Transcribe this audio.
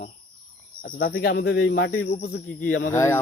আচ্ছা, তাতে কি আমাদের এই মাটির উপযোগী কি আমাদের? হ্যাঁ।